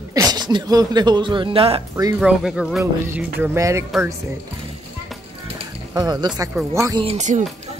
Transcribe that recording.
No, those were not free roaming gorillas, you dramatic person. Looks like we're walking into